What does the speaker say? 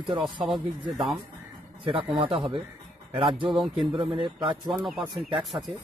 অস্বাভাবিক যে দাম সেটা কমাতে হবে। রাজ্য এবং কেন্দ্র মিলে প্রায় 54% ট্যাক্স আছে।